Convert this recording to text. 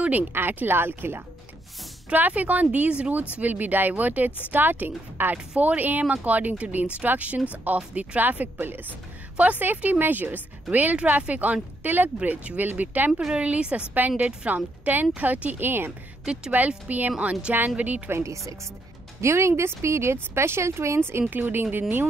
Including at Lal Qila. Traffic on these routes will be diverted starting at 4 a.m. according to the instructions of the traffic police. For safety measures, rail traffic on Tilak Bridge will be temporarily suspended from 10:30 a.m. to 12 p.m. on January 26th. During this period, special trains including the New